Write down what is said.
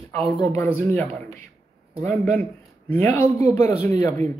Algı operasyonu yaparmış. Ulan ben niye algı operasyonu yapayım?